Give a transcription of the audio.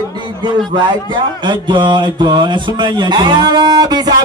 DJ Fàájà. Ẹ jọ, ẹ jọ, ẹ súnmọ́ ẹ̀yìn, ẹ jọ. Ẹ̀yọ́ bísà.